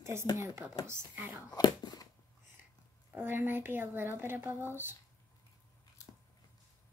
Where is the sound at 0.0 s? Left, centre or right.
Right.